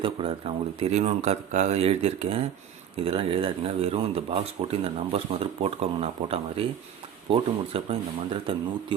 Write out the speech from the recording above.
எழுதக்கூடாது, நான் உங்களுக்கு தெரியணுங்கிறதுக்காக எழுதியிருக்கேன். இதெல்லாம் எழுதாதீங்க. வெறும் இந்த பாக்ஸ் போட்டு இந்த நம்பர்ஸ் மாத்திரம் போட்டுக்கோங்க. நான் போட்ட மாதிரி போட்டு முடிச்சப்பறம் இந்த மந்திரத்தை 101.